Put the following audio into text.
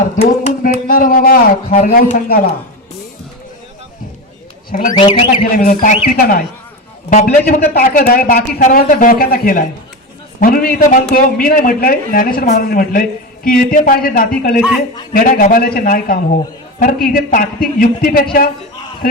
2 गुण भेटणार बाबा खारगाव संघाला. सगळा डोक्याचा खेळ आहे मित्रांनो, ताकदीचा नाही. बबल्याची फक्त ताकद आहे, बाकी सर्वांचा डोक्याचा खेळ आहे. म्हणून मी इथं म्हणतो, मी नाही म्हटलंय, ज्ञानेश्वर महाराजांनी म्हटलंय की येथे पाहिजे जाती कलेचे, येड्या गबाल्याचे नाही काम हो. कारण की इथे ताकदी युक्तीपेक्षा.